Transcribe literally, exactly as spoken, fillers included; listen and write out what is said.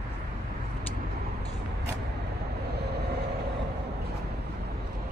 (no speech)